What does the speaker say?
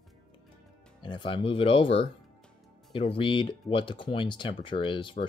And if I move it over, it'll read what the coin's temperature is versus